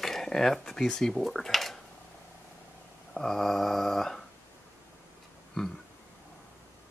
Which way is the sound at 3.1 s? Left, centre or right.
Centre.